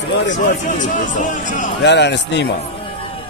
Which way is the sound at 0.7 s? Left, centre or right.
Left.